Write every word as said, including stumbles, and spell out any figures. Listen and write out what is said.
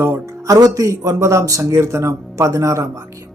അറുപത്തി ഒൻപതാം സങ്കീർത്തനം പതിനാറാം വാക്യം.